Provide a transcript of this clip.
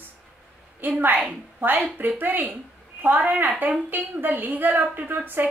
In mind while preparing for and attempting the legal aptitude.